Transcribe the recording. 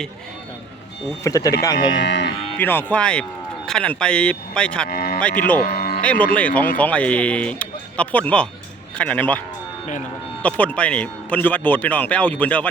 ครับ อู้ เพิ่นจะได้กางฮ่ม พี่น้อง ควายคันนั้นไปชัด ไปพิษโลก เต็มรถเลยของไอ้ตะพ่นบ่ คันนั้นแม่นบ่ แม่นครับ ตะพ่นไปนี่ เพิ่นอยู่วัดโบสถ์พี่น้อง ไปเอาอยู่เพิ่นเด้อ